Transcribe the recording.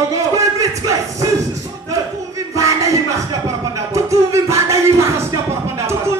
Twebwe twese Sisi sote tukumva impanda y'Imana, tunasikia parapanda ya Bwana. Tukumva impanda y'Imana, Tunasikia parapanda ya Bwana. Tukumva.